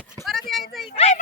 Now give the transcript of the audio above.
परत यायचं इकडे.